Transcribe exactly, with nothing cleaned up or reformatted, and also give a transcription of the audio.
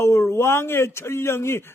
왕의 전령이.